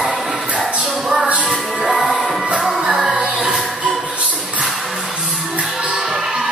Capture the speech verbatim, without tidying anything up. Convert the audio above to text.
That you wanna treat me right. Oh my.